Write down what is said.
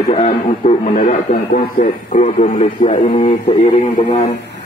Kerajaan untuk menerapkan konsep keluarga Malaysia ini seiring dengan